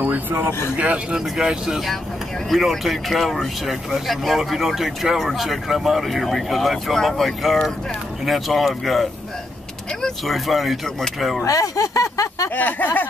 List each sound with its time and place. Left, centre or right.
0.0 s speech: right
0.5 s speech: left
0.7 s speech: right
1.1 s speech: centre
2.5 s speech: centre
10.0 s speech: centre
11.9 s a sound: left
12.5 s speech: left